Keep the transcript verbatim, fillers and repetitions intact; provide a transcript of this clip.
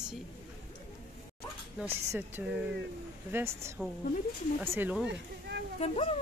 Ici, on a aussi cette euh, veste assez longue.